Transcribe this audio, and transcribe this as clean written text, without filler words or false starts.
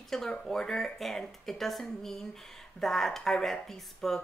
Particular order, and it doesn't mean that I read these books.